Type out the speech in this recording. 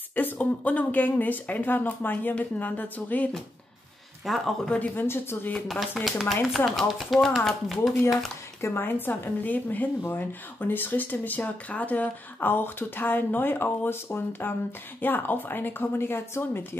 Es ist unumgänglich, einfach nochmal hier miteinander zu reden. Ja, auch über die Wünsche zu reden, was wir gemeinsam auch vorhaben, wo wir gemeinsam im Leben hinwollen. Und ich richte mich ja gerade auch total neu aus und ja, auf eine Kommunikation mit dir.